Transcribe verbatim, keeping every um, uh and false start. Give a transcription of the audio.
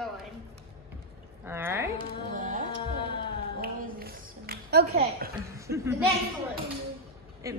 All right. What was this? Okay. The next one. It